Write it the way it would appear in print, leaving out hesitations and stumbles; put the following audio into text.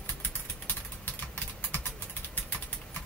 (no speech)